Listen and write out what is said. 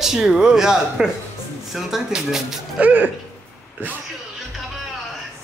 Tio. Viado, você não tá entendendo. Nossa, eu já tava.